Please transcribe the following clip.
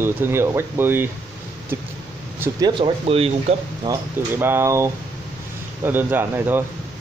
Từ thương hiệu BlackBerry, trực tiếp do BlackBerry cung cấp. Đó, từ cái bao rất là đơn giản này thôi.